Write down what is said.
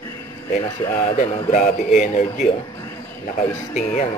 Kaya na si Alden, oh, grabe energy, oh. Naka-sting yan, oh.